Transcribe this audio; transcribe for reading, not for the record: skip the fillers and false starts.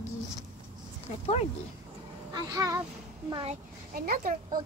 My Porgy. I have my another.